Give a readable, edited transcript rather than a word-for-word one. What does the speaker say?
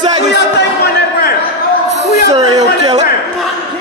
Seconds. Who y'all think won that round? Serial killer.